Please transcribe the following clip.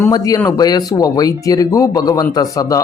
ನೆಮ್ಮದಿಯನ್ನು ಬಯಸುವ ವೈದ್ಯರಿಗೂ ಭಗವಂತ ಸದಾ.